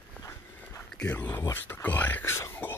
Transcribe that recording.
Kello vasta 8.